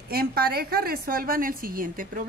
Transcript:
En pareja resuelvan el siguiente problema.